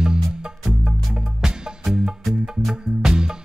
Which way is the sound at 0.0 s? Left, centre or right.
Centre.